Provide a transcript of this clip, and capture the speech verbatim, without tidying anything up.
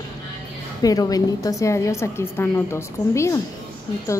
Pero bendito sea Dios, aquí están los dos con vida. Entonces,